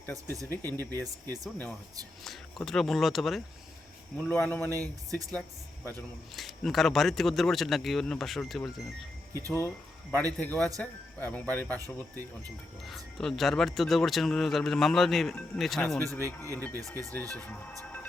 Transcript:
একটা specific NDPS কেসও নেওয়া হচ্ছে। কতটা মূল্য হতে পারে? মূল্য আনুমানিক 6 লাখ বাজার মূল্য। কারো বাড়ির থেকে উদ্ধার করেছেন নাকি অন্য পার্শ্ববর্তী বাড়িতে? কিছু বাড়ি থেকেও আছে এবং বাড়ির পার্শ্ববর্তী অঞ্চল থেকেও আছে। তো যার বাড়িতে উদ্ধার করেছেন তার বিরুদ্ধে মামলা নিয়েছেন? Specific NDPS case registration হচ্ছে।